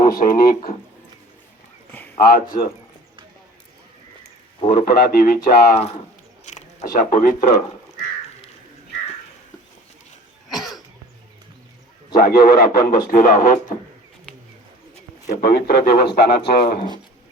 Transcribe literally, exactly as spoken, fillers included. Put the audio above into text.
सैनिक आज घोरपडा देवीच्या अशा पवित्र जागेवर आपण बसलेलो आहोत. या पवित्र देवस्थानाचं.